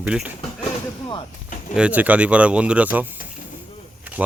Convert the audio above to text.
Complete. এই হচ্ছে কাদিপাড়ার বন্ধুরা সব।